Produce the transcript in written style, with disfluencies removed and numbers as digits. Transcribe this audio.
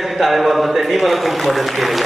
टाळ्या वाजवा, त्यांनी मला खूप मदत केलेली.